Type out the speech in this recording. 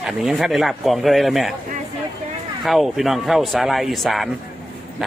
อันนี้ยังท่านได้ลาบกองเท่าไรแล้วแม่ 50จ้า เท่าพี่น้องเท่าสาลายอีสาน นะ